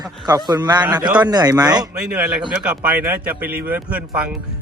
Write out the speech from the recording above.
ขอบคุณมากนะพี่ต้นเหนื่อยไหม เดี๋ยวไม่เหนื่อยเลยครับเดี๋ยวกลับไปนะ จะไปรีวิวให้เพื่อนฟัง